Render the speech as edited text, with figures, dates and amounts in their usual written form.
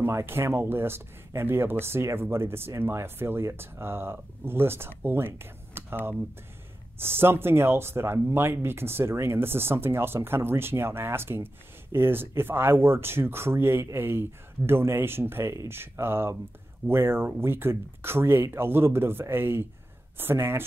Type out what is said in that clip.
My Cammo list and be able to see everybody that's in my affiliate list link. Something else that I might be considering, and this is something else I'm kind of reaching out and asking, is if I were to create a donation page where we could create a little bit of a financial